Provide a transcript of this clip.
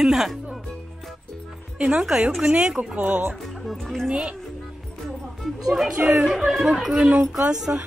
ない。え、なんかよくね、ここ。よくね。チュチュ、僕の傘。